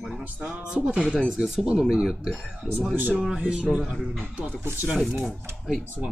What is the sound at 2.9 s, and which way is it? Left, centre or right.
Speech, right.